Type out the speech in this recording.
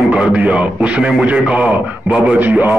कर दिया। उसने मुझे कहा, बाबा जी आप।